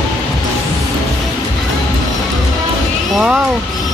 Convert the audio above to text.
Wow.